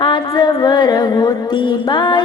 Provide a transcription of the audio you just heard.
आजवर होती बाई.